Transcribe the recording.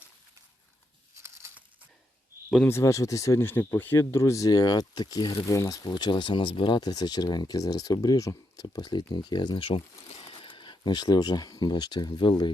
Будемо завершувати сьогоднішній похід, друзі. От такі гриби у нас вийшло назбирати. Це червенькі зараз обріжу. Це останній, який я знайшов. Знайшли вже, бачите, великі.